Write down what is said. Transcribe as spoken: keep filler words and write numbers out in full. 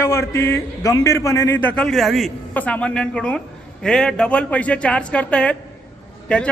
वरती गंभीरपणे दखल घ्यावी. सामान्यांकडून हे डबल पैसे चार्ज करतायत त्याच्या.